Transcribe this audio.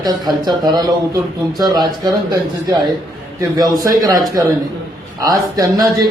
खालच्या थराला उतरून तुमचं राजकारण त्यांचं जे आहे ते व्यावसायिक राजकारण आहे. आज त्यांना जे